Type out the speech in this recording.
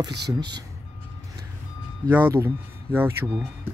Filtremiz, yağ dolum, yağ çubuğu.